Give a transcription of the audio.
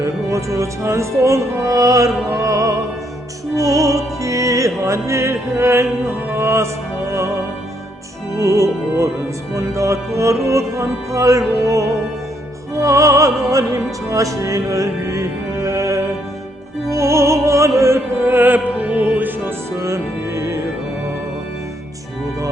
주 찬송하라. 주 귀한 일 행하사 주 오른손과 거룩한 팔로 하나님 자신을 위해 구원을 베푸셨음이라. 주가.